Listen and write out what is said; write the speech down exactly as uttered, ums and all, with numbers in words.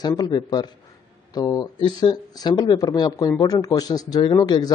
Sample paper. तो इस sample paper में आपको इंपॉर्टेंट क्वेश्चंस जो इग्नू के एग्जाम।